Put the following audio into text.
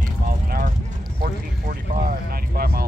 Miles an hour, 1445, 95 miles.